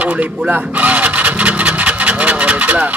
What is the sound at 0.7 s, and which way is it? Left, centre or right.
Vehicle, right.